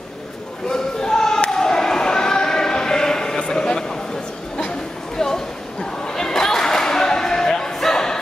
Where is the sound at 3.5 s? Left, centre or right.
Centre.